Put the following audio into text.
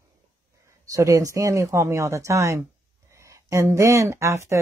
So then Stanley called me all the time. And then after